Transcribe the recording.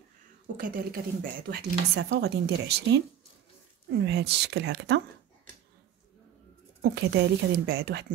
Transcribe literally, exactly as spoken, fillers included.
وكذلك غادي نبعد واحد المسافة وغادي ندير عشرين بهذا الشكل هكذا، وكذلك غادي نبعد واحد.